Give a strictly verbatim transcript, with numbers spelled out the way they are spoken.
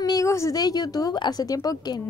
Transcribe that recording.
Amigos de YouTube, hace tiempo que